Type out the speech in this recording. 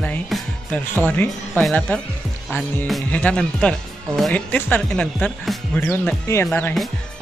नाही, तर सॉरी पहिला तर. आणि ह्याच्यानंतर 31 तारखेनंतर व्हिडिओ नक्की येणार आहे.